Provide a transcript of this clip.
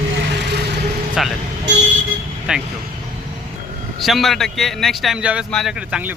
चालेल, thank you. 100% next time ज्यावेळेस माझ्याकडे चांगली.